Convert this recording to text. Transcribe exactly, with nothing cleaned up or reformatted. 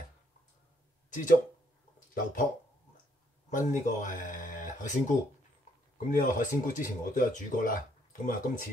枝竹豆泡炆呢個誒海鮮菇。咁呢個海鮮菇之前我都有煮過啦，咁啊今次。